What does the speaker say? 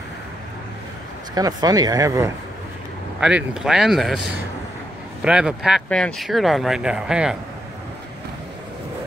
It's kind of funny. I didn't plan this, but I have a Pac-Man shirt on right now. Hang on.